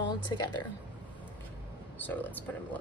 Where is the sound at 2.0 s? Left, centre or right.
Centre.